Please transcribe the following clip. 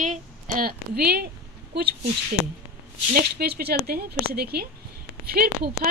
वे कुछ पूछते। Next page पे चलते हैं, फिर से देखिए। फिर फूफा।